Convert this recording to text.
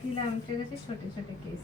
आमचे कसे छोटे छोटे केस.